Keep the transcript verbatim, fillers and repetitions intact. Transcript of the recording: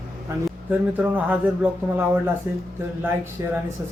आणि तर मित्रांनो, हा जर ब्लॉग तुम्हाला आवडला असेल तर लाईक, शेअर आणि सबस्क्राईब.